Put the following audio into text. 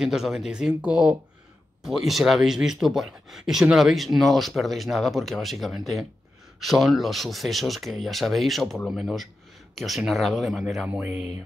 1995, y si la habéis visto, bueno, y si no la veis, no os perdéis nada, porque básicamente son los sucesos que ya sabéis, o por lo menos que os he narrado de manera muy,